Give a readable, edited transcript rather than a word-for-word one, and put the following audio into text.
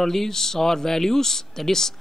Are the SAR values, that is.